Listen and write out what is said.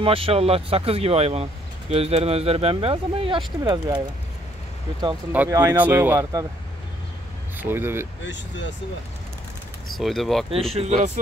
Maşallah sakız gibi hayvanın. Gözleri gözleri bembeyaz ama yaşlı biraz bir hayvan. Göt altında bir aynalığı var tabii. Soyda bir 500 lirası var. Soyda bir akkuyruk 500 lirası.